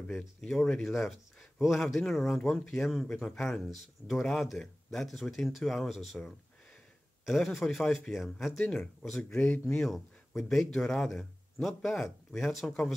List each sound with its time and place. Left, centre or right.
0.4 s speech: centre
8.5 s speech: centre